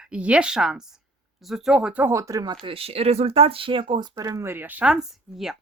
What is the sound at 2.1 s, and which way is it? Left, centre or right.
Speech, right.